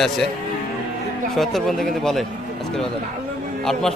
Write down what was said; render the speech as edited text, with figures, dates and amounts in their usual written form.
আছে 70 পর্যন্ত কিন্তু বলে আজকের বাজারে। 8 মাস।